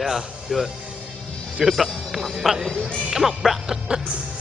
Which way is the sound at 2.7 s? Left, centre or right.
Left.